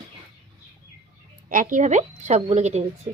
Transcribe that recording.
একইভাবে সবগুলো কেটে নিচ্ছি।